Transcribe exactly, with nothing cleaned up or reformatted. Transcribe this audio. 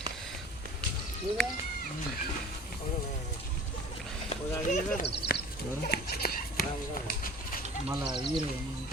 మళ్ళా.